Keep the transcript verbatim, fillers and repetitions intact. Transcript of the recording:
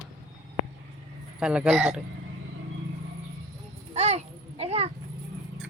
কালা গাল পরে।